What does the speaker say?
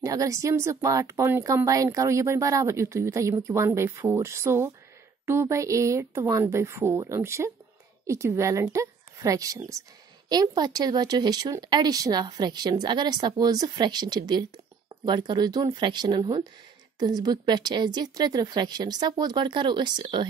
یعنی اگر أسۍ یِم زٕ پارٹ پَنٕنۍ کَمباین کَرو، یہِ بَنہِ برابر یُتُے یوٗتاہ ییٚمیُک یہِ 1/4۔ سو 2/8 تہٕ 1/4، یِم چھِ اِکویلنٹ فرٛیکشنز۔ اَمہِ پَتہٕ چھِ اَسہِ بَچو ہیٚچھُن ایڈِشن آف فرٛیکشنز۔ اگر اَسہِ سپوز زٕ فرٛیکشن چھِ دِتھ، گۄڈٕ کَرو أسۍ دۄن فرٛیکشنن ہُنٛد، تُہٕنٛزِ بُکہِ پٮ۪ٹھ چھِ اَسہِ دِتھ ترٛےٚ ترٛےٚ فرٛیکشن۔ سپوز گۄڈٕ کَرو أسۍ۔